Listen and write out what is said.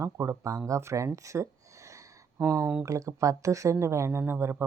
கொடுப்பாங்க ஃப்ரெண்ட்ஸு. உங்களுக்கு 10 சென்ட் வேணும்னு விருப்பம்.